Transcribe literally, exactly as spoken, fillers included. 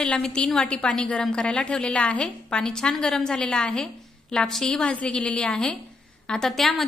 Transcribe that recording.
मी तीन वाटी पाणी गरम करायला ठेवलेलं आहे. पाणी छान गरम झालेलं आहे. लापशीही भाजली गेलेली आहे. आता त्यामध्ये.